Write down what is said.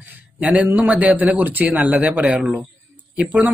ഞാൻ എന്നും അദ്ദേഹത്തിനെ കുറിച്ച് നല്ലതേ പറയാറുള്ളൂ. ഇപ്പോൾ.